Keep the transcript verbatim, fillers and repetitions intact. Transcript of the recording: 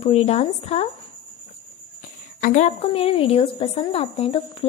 पूरी डांस था। अगर आपको मेरे वीडियोस पसंद आते हैं तो।